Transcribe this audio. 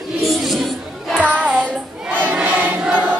I, J, K, L.